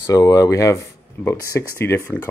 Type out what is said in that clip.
So we have about 60 different